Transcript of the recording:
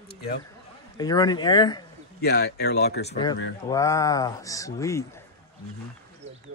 Yep. And you're running air? Yeah, air lockers front and rear. Wow, sweet. Mm-hmm.